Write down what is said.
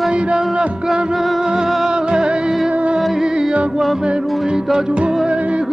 Irán las canales y agua menuita llueve.